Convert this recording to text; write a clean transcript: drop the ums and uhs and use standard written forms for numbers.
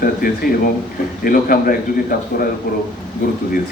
চেয়েছি এবং এ লক্ষ্যে আমরা একযোগে কাজ করার উপরও গুরুত্ব দিয়েছি।